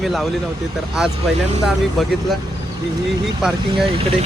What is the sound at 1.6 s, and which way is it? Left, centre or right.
Speech, centre.